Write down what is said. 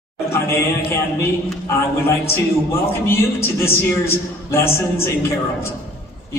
Paideia Academy, I would like to welcome you to this year's Lessons in Carols.